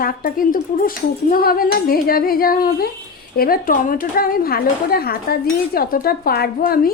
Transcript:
শাকটা কিন্তু পুরো শুকনো হবে না, ভেজা ভেজা হবে। এবার টমেটোটা আমি ভালো করে হাতা দিয়ে যতটা পারবো আমি।